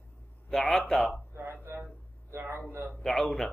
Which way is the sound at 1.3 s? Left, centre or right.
Right.